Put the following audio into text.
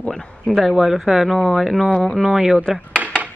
Bueno, da igual, o sea, no hay otra.